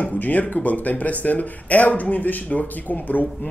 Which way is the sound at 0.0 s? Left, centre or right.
Left.